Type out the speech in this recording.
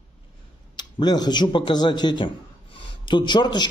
Блин, хочу показать эти. Тут черточки.